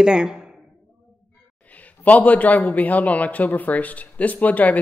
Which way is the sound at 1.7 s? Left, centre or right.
Left.